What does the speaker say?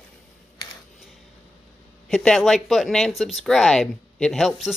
Hit that like button and subscribe. It helps us.